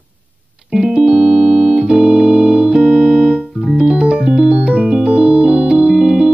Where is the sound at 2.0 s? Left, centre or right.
Right.